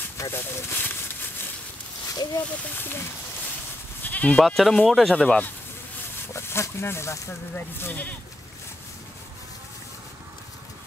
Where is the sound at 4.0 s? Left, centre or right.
Left.